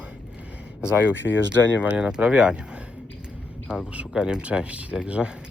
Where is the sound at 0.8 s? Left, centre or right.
Right.